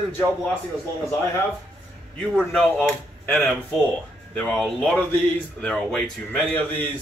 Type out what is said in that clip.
In gel blasting as long as I have, you would know of NM4. There are a lot of these, there are way too many of these.